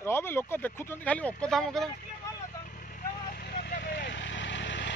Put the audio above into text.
ରବେ, ଲୋକ ଦେଖୁଛନ୍ତି ଖାଲି ଅକଥା ମକଥା।